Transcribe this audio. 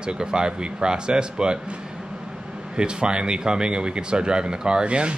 Took a 5-week process, but it's finally coming and we can start driving the car again.